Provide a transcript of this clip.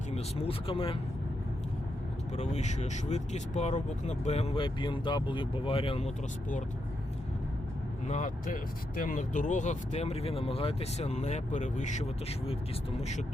Такими смужками. От перевищує швидкість парубок на BMW, BMW Bavarian Motorsport. В темних дорогах, в темряві намагайтеся не перевищувати швидкість, тому що